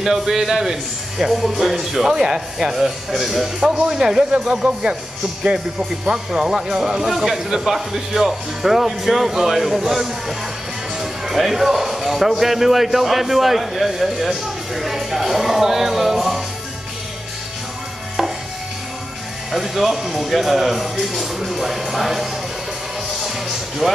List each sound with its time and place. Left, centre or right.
0.0 s speech: centre
2.7 s speech: centre
3.7 s speech: centre
5.4 s speech: right
7.1 s speech: centre
19.5 s speech: centre
23.2 s music: centre